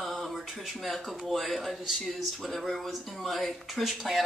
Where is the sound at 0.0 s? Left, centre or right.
Centre.